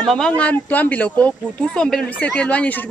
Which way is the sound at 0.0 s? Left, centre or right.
Centre.